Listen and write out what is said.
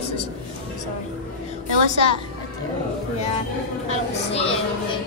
Sorry. And what's that right there? Yeah. I don't see anything.